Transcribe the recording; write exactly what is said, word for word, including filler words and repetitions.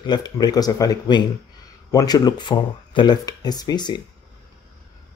Left brachiocephalic vein, one should look for the left S V C.